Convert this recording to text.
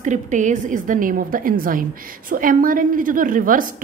Transcriptase is the name of the enzyme. So mRNA دی جدوں reverse